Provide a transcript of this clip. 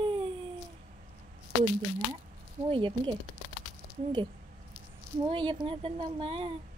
Pundi, Nak? Nguyep nggih? Nggih. Nguyep ngaten, Mama.